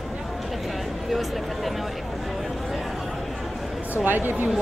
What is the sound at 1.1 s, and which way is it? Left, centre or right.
Speech, centre.